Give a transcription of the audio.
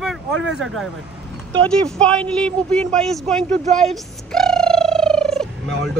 Always a driver. तो जी finally मुबीन भाई is going to drive. मैं ऑल्टो।